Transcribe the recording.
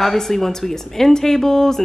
Obviously, once we get some end tables and